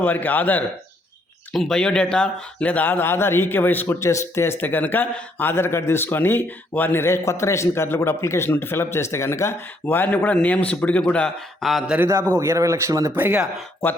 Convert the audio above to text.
వారికి ఆధార్ బయోడేటా లేదా ఆధార్ ఈకేవైసీ కూడా చేస్తే కనుక ఆధార్ కార్డు తీసుకొని వారిని కొత్త రేషన్ కార్డులు కూడా అప్లికేషన్ ఉంటే ఫిలప్ చేస్తే కనుక వారిని కూడా నేమ్స్ ఇప్పటికీ కూడా దరిదాపుగా ఒక 20 లక్షల మంది పైగా కొత్త.